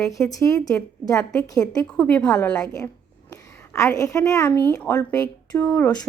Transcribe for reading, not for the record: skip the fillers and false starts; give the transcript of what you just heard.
রেখেছি যাতে খেতে খুবই ভালো লাগে। আর এখানে আমি অল্প একটু রসুন।